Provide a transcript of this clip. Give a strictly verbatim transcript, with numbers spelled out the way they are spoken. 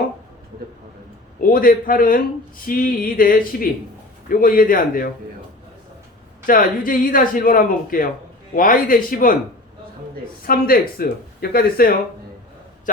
오 대 팔은 오 대 팔은 씨 이 대 십이. 요거 이해돼, 안 돼요? 돼요. 자, 유제 이 다시 일 번 한번 볼게요. Y 대 십은 삼 대 삼 대 X. 여기까지 됐어요. 네.